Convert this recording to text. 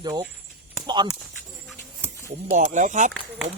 ยก บอล ผมบอกแล้วครับผม